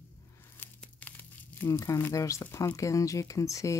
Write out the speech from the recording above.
And kind of there's the pumpkins you can see.